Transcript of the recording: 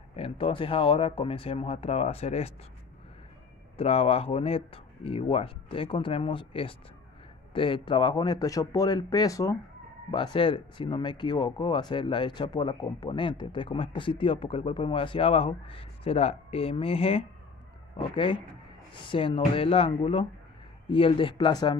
Entonces ahora comencemos a hacer esto. Trabajo neto igual. Entonces encontremos esto. Entonces, el trabajo neto hecho por el peso va a ser, si no me equivoco, va a ser la hecha por la componente. Entonces, como es positivo porque el cuerpo se mueve hacia abajo, será mg, ok, seno del ángulo, y el desplazamiento.